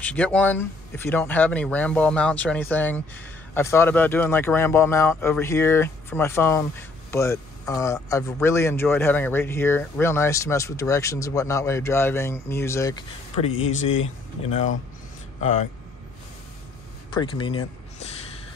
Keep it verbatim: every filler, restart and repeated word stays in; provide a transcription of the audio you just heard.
You should get one if you don't have any Ramball mounts or anything. I've thought about doing like a Ramball mount over here for my phone, but uh, I've really enjoyed having it right here. Real nice to mess with directions and whatnot while you're driving, music, pretty easy, you know, uh, pretty convenient.